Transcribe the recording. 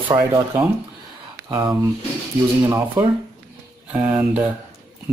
Fry.com using an offer, and.